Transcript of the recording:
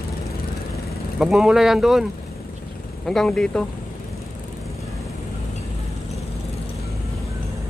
Magmumula yan doon hanggang dito.